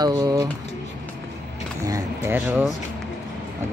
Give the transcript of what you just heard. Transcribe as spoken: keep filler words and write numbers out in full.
Ayan, pero.